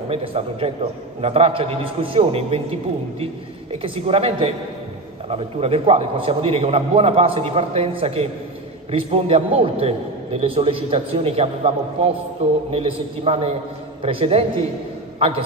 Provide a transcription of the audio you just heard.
È stato oggetto una traccia di discussione in 20 punti e che sicuramente, dalla lettura del quale possiamo dire che è una buona base di partenza che risponde a molte delle sollecitazioni che avevamo posto nelle settimane precedenti, anche.